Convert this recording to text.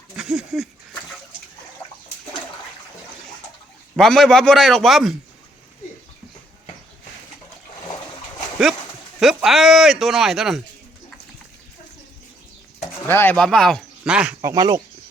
บอมเอ้ย บอม บ่ได้ดอกบอม ฮึบ ฮึบ เอ้ย ตัวน้อยตัวนั้น แล้วไอ้บอมมาเอา มา ออกมาลูก